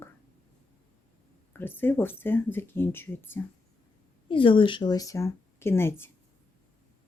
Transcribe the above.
Красиво все закінчується. І залишилося кінець.